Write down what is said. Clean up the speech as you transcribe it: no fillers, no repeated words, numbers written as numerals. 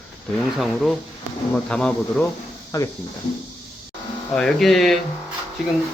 또 영상으로 한번 담아보도록 하겠습니다. 여기 지금.